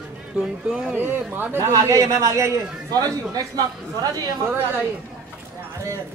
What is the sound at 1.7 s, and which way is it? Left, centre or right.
Speech, right.